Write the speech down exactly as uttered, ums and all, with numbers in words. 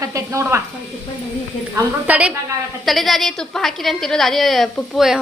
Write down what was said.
ನೋಡುವ. ತಡಿ ತಡಿ ದಾದಿ, ತುಪ್ಪ ಹಾಕಿರಿ ಅಂತಿರೋ ದಾದಿ ಪುಪ್ಪು.